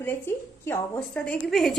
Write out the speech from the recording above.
খুলেছি, কি অবস্থা দেখবে।